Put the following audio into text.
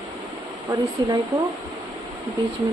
और इस सिलाई को बीच में।